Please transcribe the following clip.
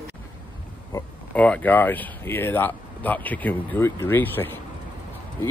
Alright guys, yeah, that chicken greasy.